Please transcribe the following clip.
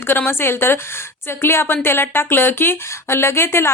गरम असेल तर चकली आपण तेलात टाकलं की लगेच ते.